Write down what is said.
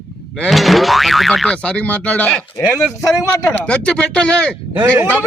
లే, తగ్గుపట్టే సరిగ్గా మాట్లాడా. ఏం సరిగ్గా మాట్లాడు? తెచ్చి పెట్టలే.